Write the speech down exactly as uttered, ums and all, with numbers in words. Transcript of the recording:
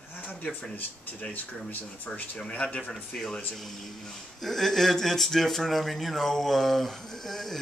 How different is today's scrimmage than the first two? I mean, how different a feel is it when you, you know? It, it, it's different. I mean, you know, uh,